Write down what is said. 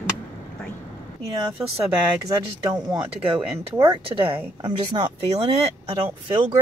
Bye. You know, I feel so bad because I just don't want to go into work today. I'm just not feeling it. I don't feel great.